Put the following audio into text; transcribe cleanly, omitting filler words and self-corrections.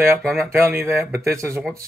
I'm not telling you that, but this is what's